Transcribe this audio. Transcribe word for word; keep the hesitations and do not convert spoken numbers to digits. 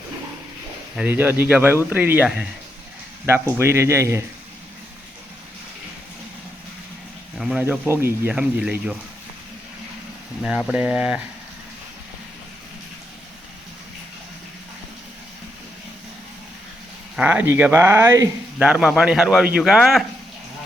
હજી જો જીગાભાઈ ઉતરી રહ્યા છે, ડાકુ ભરી જાય છે. હમણાં જો પોગી ગયા સમજી લેજો. ને આપણે હા જીગાભાઈ, દારમાં પાણી સારું આવી ગયું કા?